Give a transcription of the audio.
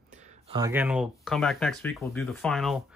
Again, we'll come back next week. We'll do the final.